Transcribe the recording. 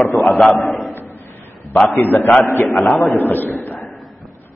पर तो अजाब है, बाकी ज़कात के अलावा जो खर्च करता है।